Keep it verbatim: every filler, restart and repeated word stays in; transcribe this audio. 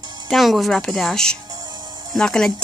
Down goes Rapidash. Not gonna.